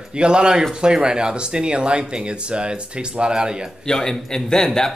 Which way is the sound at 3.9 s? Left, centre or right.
Centre.